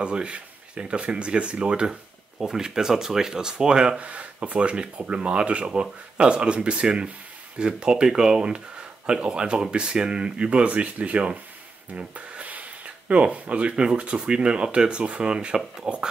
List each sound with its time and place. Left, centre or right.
0.0 s speech: right
1.9 s speech: centre
4.0 s speech: right